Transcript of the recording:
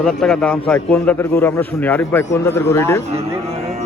হাজার টাকা দাম চাই। কোন জাতের গরু আমরা শুনি। আরিফ ভাই, কোন জাতের গরু এটা?